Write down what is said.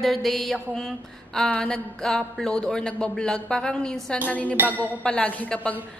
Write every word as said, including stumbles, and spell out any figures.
Day akong uh, nag-upload or nagba-vlog. Parang minsan naninibago ko palagi kapag